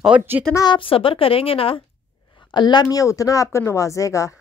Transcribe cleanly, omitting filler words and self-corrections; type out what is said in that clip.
और जितना आप सब्र करेंगे ना, अल्लाह मियाँ उतना आपको नवाजेगा।